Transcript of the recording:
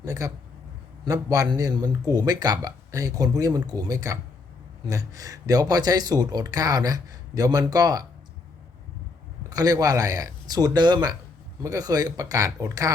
นะครับ นับวันเนี่ยมันกู่ไม่กลับอ่ะไอ้คนพวกนี้มันกู่ไม่กลับ นะเดี๋ยวพอใช้สูตรอดข้าวนะ เดี๋ยวมันก็ เขาเรียกว่าอะไรอ่ะสูตรเดิมอ่ะมันก็เคยประกาศอดข้าว